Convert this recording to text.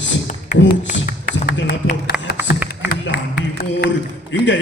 பூச்சி சந்தன போட்டாச்சு இல்லாண்டி மோர். இங்க.